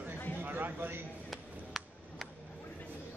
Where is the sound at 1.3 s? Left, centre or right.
Centre.